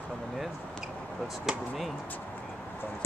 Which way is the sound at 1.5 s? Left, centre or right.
Centre.